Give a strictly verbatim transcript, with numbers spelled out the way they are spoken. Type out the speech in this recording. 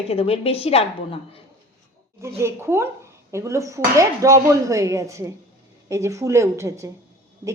রেখে দেবো, এর বেশি রাখবো না। এই যে দেখুন, এগুলো ফুলে ডবল হয়ে গেছে, এই যে ফুলে উঠেছে।